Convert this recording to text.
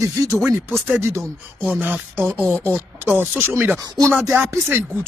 The video when he posted it on social media, una dey happy say e good.